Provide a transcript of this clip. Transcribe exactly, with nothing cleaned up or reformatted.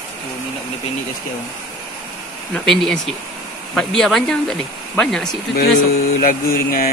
Oh, ni nak kena pendek dah sikit abang. Nak pendekkan sikit. Biar panjang tak boleh. Banyak sikit tu masuk. Berlaga dengan.